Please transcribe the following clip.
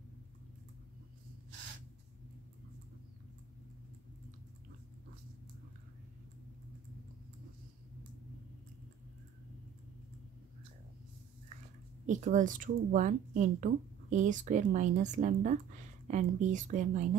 Equals to 1 into a square minus lambda and b square minus.